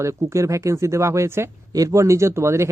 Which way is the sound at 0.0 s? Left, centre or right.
Right.